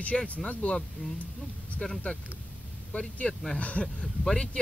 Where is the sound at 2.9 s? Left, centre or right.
Left.